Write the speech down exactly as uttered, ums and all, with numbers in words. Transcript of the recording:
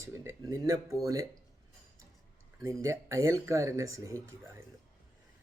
യേശുവിന്റെ നിന്നെപ്പോലെ നിന്റെ അയൽക്കാരനെ സ്നേഹിക്കുക എന്ന്.